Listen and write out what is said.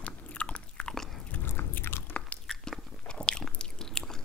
(no speech)